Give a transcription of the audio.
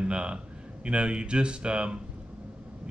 You know, you just